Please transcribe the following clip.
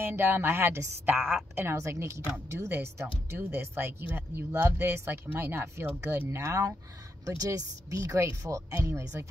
And I had to stop, and I was like, Nickki, don't do this. Don't do this. Like, you love this. Like, it might not feel good now, but just be grateful anyways. Like,